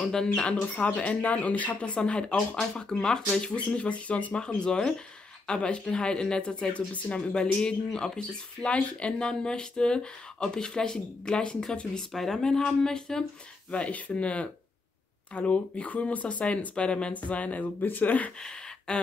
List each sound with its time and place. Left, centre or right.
0.0 s speech: centre
0.6 s speech: left
2.0 s speech: left
3.5 s speech: left
4.6 s speech: left
6.9 s speech: left
12.0 s speech: centre
13.7 s speech: left
17.1 s speech: left
18.4 s a sound: centre